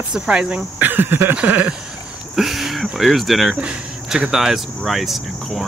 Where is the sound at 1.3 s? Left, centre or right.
Right.